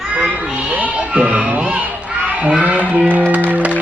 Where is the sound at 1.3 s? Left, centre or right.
Right.